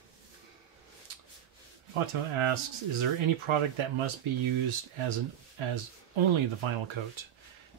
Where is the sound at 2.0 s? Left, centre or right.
Right.